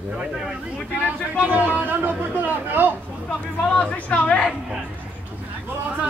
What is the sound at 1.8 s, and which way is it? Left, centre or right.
Speech, right.